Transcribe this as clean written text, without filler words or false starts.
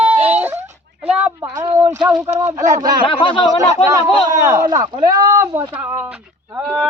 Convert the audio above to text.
અલે આ મારા ઓળખા હું કરવા? નાખો છો, નાખો, નાખો. નાખો લે, બચા.